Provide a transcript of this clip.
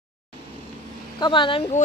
Come on, I'm going.